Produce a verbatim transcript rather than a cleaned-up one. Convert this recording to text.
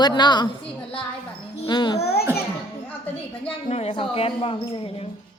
บิดเนาะ สี่พันลายบัดนี้ อืม เอาตัวนี้พันยัง น้องอย่าเขาแก๊สบ่พี่จะเห็นยัง